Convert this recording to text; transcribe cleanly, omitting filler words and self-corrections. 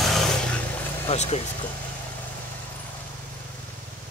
Asko, asko.